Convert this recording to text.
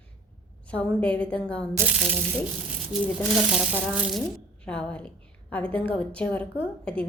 Sound ఏ విధంగా ఉందో చూడండి. ఈ విధంగా పరపరా అని రావాలి. ఆ విధంగా వచ్చే వరకు అది.